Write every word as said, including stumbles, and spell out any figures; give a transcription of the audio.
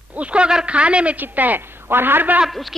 उसको अगर खाने में चित्त है और हर बार उसकी।